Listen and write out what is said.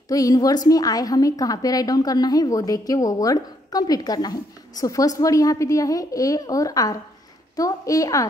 तो इन वर्ड्स में आई हमें कहाँ पे राइट डाउन करना है वो देख के वो वर्ड कंप्लीट करना है। So first word यहाँ पे दिया है ए और आर, तो AR।